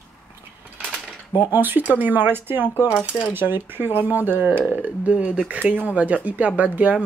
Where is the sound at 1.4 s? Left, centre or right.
Right.